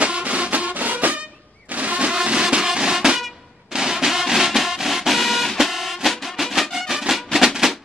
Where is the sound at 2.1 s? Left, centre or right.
Right; by 6.9 s centre.